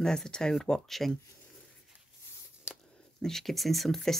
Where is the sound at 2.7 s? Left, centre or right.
Right.